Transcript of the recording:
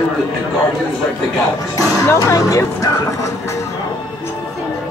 With the Guardians of the Galaxy. No, thank you.